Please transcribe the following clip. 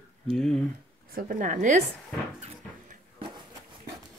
Yeah. So bananas.